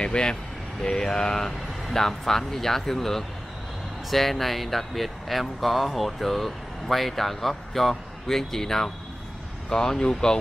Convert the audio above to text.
Với em để đàm phán cái giá thương lượng. Xe này đặc biệt em có hỗ trợ vay trả góp cho quý anh chị nào có nhu cầu.